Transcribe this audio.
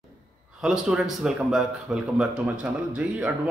Hello students, welcome back to my channel. JEE.